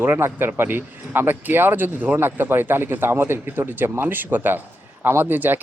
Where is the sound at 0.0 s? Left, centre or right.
Right.